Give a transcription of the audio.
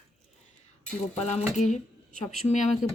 গোপাল আমাকে সবসময় আমাকে।